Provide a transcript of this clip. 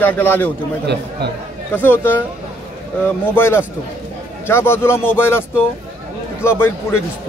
अड्ड्याला आले होते मैदानात. कसं होतं, मोबाईल असतो, ज्या बाजूला मोबाईल असतो तिथला बैल पुढे दिसतो.